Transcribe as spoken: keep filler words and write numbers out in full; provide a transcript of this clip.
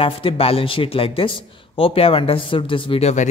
Draft the balance sheet like this. Hope you have understood this video very.